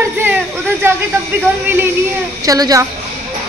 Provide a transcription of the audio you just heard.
उधर जाके तब भी गर्मी लेनी है। चलो जाओ।